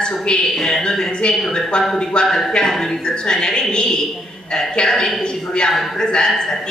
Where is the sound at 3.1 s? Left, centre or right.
Centre.